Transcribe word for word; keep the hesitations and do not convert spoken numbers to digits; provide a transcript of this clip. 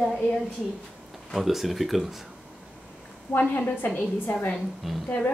A L T. What's the significance? one hundred eighty-seven. Mm. The